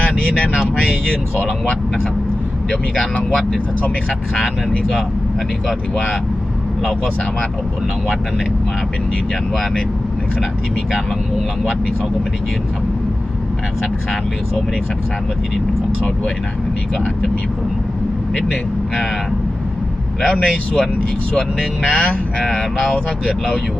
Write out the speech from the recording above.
อันนี้แนะนำให้ยื่นขอรังวัดนะครับ เดี๋ยวมีการรังวัดเดี๋ยวถ้าเขาไม่คัดค้านอันนี้ก็ถือว่า เราก็สามารถเอาผลรังวัดนั่นแหละมาเป็นยืนยันว่าในขณะที่มีการรังวัดนี่เขาก็ไม่ได้ยื่นคำคัดค้านหรือเขาไม่ได้คัดค้านว่าที่ดินเป็นของเขาด้วยนะ อันนี้ก็อาจจะมีผล นิดนึง แล้วในส่วนอีกส่วนหนึ่งนะ เราถ้าเกิดเราอยู่